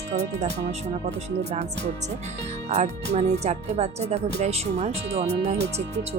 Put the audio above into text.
করো। তো দেখো আমার সোনা কত সুন্দর ডান্স করছে। আর মানে চারটে বাচ্চা দেখো প্রায় সমান, শুধু অনন্যাই হচ্ছে একটু ছোট।